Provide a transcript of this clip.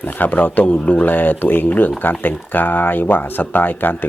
นะครับ เราต้องดูแลตัวเองเรื่องการแต่งกายว่าสไตล์การแต่ง